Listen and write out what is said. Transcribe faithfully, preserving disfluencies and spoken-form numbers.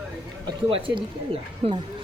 আর কেউ আছে এদিকে? না। না।